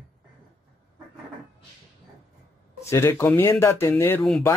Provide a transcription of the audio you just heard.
Se recomienda tener un baño.